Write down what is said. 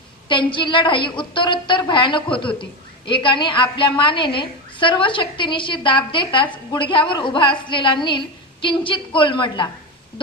त्यांची लढाई उत्तरोत्तर भयानक होत होती. एकाने आपल्या मानेने सर्व शक्तीनिशी दाब देताच गुडघ्यावर उभा असलेला नील किंचित कोलमडला.